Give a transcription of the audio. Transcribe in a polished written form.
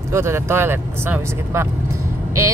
Go to the toilet. As soon as we get back.